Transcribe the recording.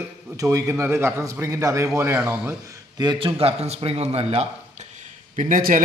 ചോദിക്കുന്നത് കർട്ടൻ സ്പ്രിങ്ങിന്റെ അതേപോലെയാണോ എന്ന്. തികച്ചും കർട്ടൻ സ്പ്രിംഗ് ഒന്നല്ല. പിന്നെ ചില